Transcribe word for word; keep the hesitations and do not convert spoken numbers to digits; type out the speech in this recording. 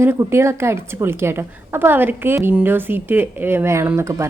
അങ്ങനെ കുട്ടികളൊക്കെ അടിച്ച് പൊളിക്കുക കേട്ടോ. അപ്പോൾ അവർക്ക് വിൻഡോ സീറ്റ് വേണം എന്നൊക്കെ പറഞ്ഞു.